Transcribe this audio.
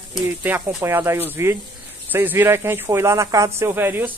Que tem acompanhado aí os vídeos. Vocês viram aí que a gente foi lá na casa do seu Verilson.